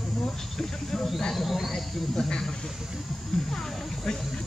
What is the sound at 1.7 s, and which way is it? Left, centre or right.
Speech, centre.